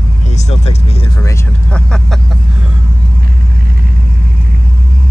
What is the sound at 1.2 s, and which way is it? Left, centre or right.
Vehicle, centre.